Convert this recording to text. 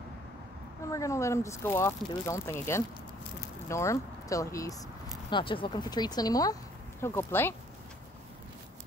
And we're going to let him just go off and do his own thing again. Ignore him till he's not just looking for treats anymore. He'll go play.